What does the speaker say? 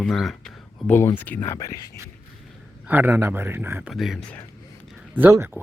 На Оболонській набережній. Гарна набережна, подивимося. Здалеку.